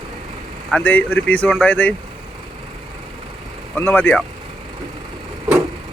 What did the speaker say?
എന്തേ ഒരു പീസ് കൊണ്ടുപോയത്? ഒന്ന് മതിയോ?